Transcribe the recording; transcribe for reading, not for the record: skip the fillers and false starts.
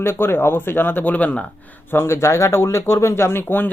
উল্লেখ করে অবশ্যই জানাতে বলবেন না। সঙ্গে জায়গাটা উল্লেখ করবেন যে আপনি কোন।